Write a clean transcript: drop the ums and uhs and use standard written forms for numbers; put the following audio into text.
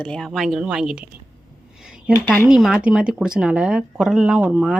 இல்லையா, வாங்கிடணும்னு வாங்கிட்டேன். ஏன்னா தண்ணி மாற்றி மாற்றி குடிச்சனால குரல்லாம் ஒரு மாதிரி.